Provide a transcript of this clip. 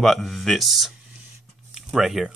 About this right here.